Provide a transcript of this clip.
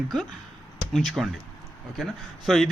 ఉంచుకోండి. ఓకేనా? సో ఇది.